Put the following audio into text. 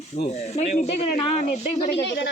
Night ನಿದ್ದೆಗಿರೋಣ, ನಿದ್ದೆಗೆ.